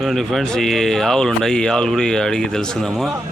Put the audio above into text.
చూడండి ఫ్రెండ్స్, ఈ ఆవులు ఉన్నాయి. ఈ ఆవులు కూడా అడిగి తెలుసుకుందాము.